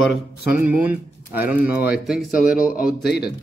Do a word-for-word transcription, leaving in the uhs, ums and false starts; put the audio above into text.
But Sun and Moon, I don't know, I think it's a little outdated.